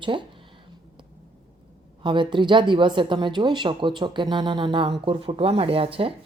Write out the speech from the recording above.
છે. હવે ત્રીજા દિવસે તમે જોઈ શકો છો કે નાના નાના અંકુર ફૂટવા માંડ્યા છે.